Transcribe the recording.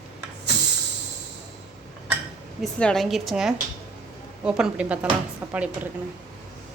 Whistle அடங்கிருச்சுங்க. Open பண்ணி பார்த்தாலாம் சாப்பாடு எப்படி இருக்குன்னு.